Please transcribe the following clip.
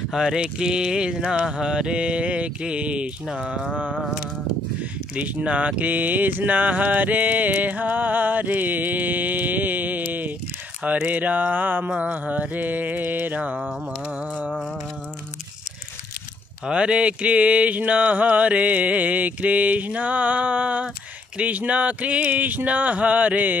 Hare Krishna Hare Krishna Krishna Krishna Hare Hare, Hare Rama Hare Rama. Hare Krishna Hare Krishna Krishna Krishna Hare.